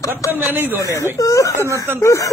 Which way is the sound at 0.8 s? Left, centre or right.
Left.